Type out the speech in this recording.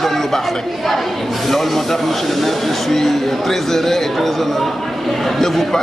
Doon lu baax rek. Loolu moo tax, monsieur le maire, je suis très heureux et très honoré de vous parler.